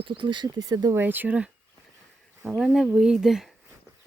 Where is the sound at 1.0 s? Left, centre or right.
Right.